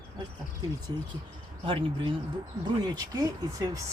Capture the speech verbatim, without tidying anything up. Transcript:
Ось так, дивіться, які гарні бруньочки, і це всі.